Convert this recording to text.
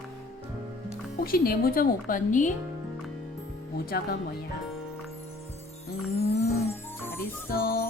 혹시 내 모자 못 봤니? 모자가 뭐야? 잘했어.